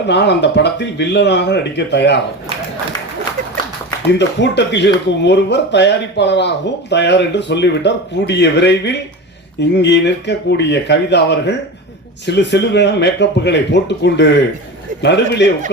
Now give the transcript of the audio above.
நான் அந்த படத்தில் வில்லனாக நடிக்க தயார். இந்த கூட்டத்தில் இருக்கும் ஒருவர் தயாரிப்பாளராகவும் தயார் என்று சொல்லிவிட்டார். கூடிய விரைவில் இங்கே நிற்கக்கூடிய கவிதா அவர்கள் சிலு சிலுவென மேக்கப்புகளை போட்டுக்கொண்டு நடுவிலே.